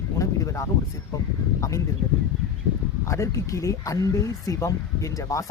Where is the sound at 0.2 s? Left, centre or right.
Left.